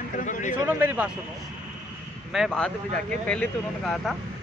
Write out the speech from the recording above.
सुनो, मेरी बात सुनो। मैं बाद में जाके, पहले तो उन्होंने कहा था।